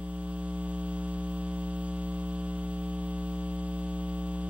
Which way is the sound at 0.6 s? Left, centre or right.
Right.